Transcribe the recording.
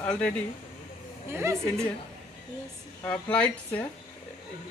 Already Indian. Yes. Flight से।